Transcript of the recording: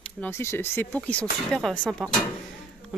Là aussi, ces pots qui sont super sympas. On